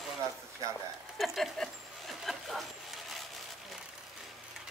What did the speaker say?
当然是香的。